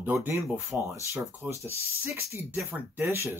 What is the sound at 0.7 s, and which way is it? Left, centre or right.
Speech, right.